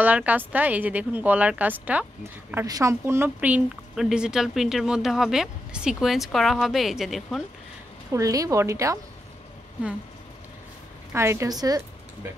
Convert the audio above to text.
গলার কাজটা, এই যে দেখুন গলার কাজটা, আর সম্পূর্ণ প্রিন্ট ডিজিটাল প্রিন্টের মধ্যে হবে, সিকোয়েন্স করা হবে। এই যে দেখুন ফুললি বডিটা। আর এটা হচ্ছে।